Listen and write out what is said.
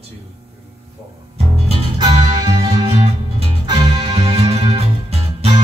2, 3, 4.